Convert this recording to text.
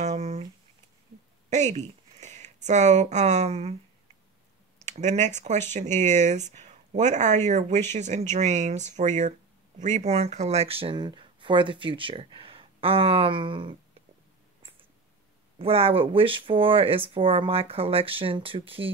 baby. So the next question is, what are your wishes and dreams for your Reborn collection for the future? What I would wish for is for my collection to keep